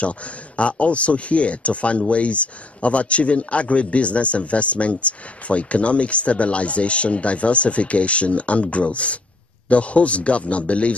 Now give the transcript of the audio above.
Are also here to find ways of achieving agribusiness investment for economic stabilization, diversification and growth. The host governor believes.